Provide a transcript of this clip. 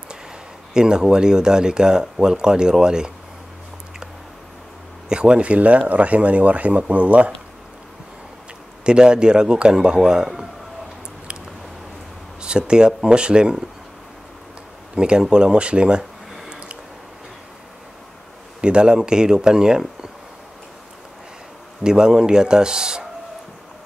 Innahu waliyyu dzalika wal qadiru alaih. Ikhwani fillah rahimani wa rahimakumullah. Tidak diragukan bahwa setiap muslim, demikian pula muslimah, di dalam kehidupannya dibangun di atas